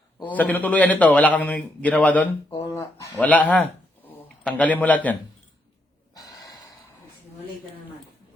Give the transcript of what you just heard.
Oo. Sa tinutuluyan nito, wala kang ginawa doon? Wala. Wala ha. Tanggalin mo lahat yan. Sinungaling ka naman.